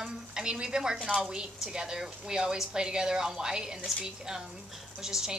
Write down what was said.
I mean, we've been working all week together. We always play together on white, and this week was just changing.